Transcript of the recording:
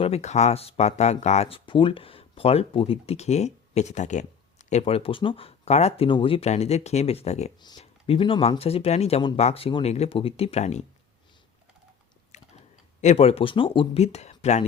হবে ঘাস, পাতা, গাছ, ফুল, ফল প্রভৃতি খেয়ে বেঁচে থাকে। এরপরে প্রশ্ন, কারা তৃণভোজী প্রাণীদের খেয়ে বেঁচে থাকে? বিভিন্ন মাংসাশী প্রাণী যেমন বাঘ, সিংহ, নেগড়ে প্রভৃতি প্রাণী। এরপরে প্রশ্ন, উদ্ভিদ প্রাণী।